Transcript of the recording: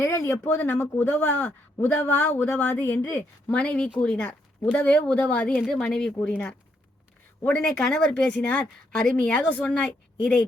நிழல் எப்போது நமக்கு உதவாது என்று மனைவி கூறினார். உதவே உதவாது என்று மனைவி கூறினார். உடனே கணவர் பேசினார், அருமையாக சொன்னாய், இதை.